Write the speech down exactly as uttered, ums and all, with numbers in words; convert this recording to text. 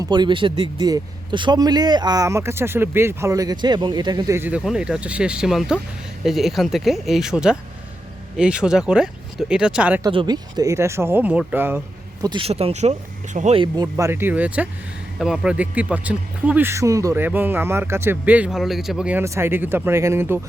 পরিবেশের দিক দিয়ে। তো সব মিলিয়ে আমার কাছে আসলে বেশ ভালো লেগেছে। এবং এটা কিন্তু এই যে দেখুন, এটা হচ্ছে শেষ সীমান্ত, এই যে এখান থেকে এই সোজা এই সোজা করে, তো এটা হচ্ছে আরেকটা জমি। তো এটা সহ মোট পঁচিশ শতাংশ সহ এই মোট বাড়িটি রয়েছে এবং আপনারা দেখতেই পাচ্ছেন খুবই সুন্দর এবং আমার কাছে বেশ ভালো লেগেছে। এবং এখানে সাইডে কিন্তু আপনারা এখানে কিন্তু।